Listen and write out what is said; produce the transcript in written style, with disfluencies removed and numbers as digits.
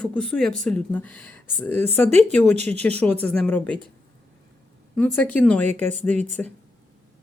Фокусує абсолютно. Садить його чи що це з ним робить? Ну, це кіно якесь, дивіться.